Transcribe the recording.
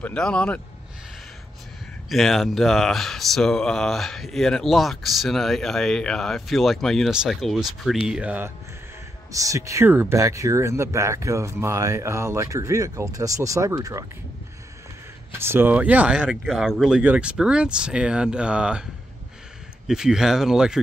And down on it. And and it locks, and I feel like my unicycle was pretty secure back here in the back of my electric vehicle, Tesla Cybertruck. So yeah, I had a really good experience, and if you have an electric